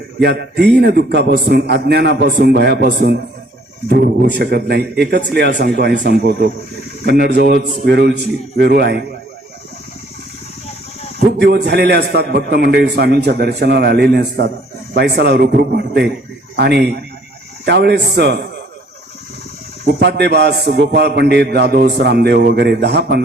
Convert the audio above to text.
या तीन दुःखापासून, अज्ञानापासून, भयापासून दूर होऊ शकत नाही. एकच लीळा सांगतो आणि संपवतो. कन्नड जवळच वेरूळ आहे. खूप दिवस झालेले असतात, भक्त मंडळी स्वामींच्या दर्शनाला आलेले असतात. बाईसाला रुखरुख वाढते आणि त्यावेळेस उपाध्यबास, गोपाळ पंडित, दादोस, रामदेव वगैरे 10-15.